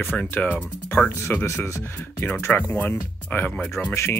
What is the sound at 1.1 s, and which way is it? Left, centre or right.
Speech, left.